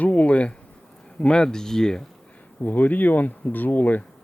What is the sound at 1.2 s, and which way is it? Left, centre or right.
Speech, centre.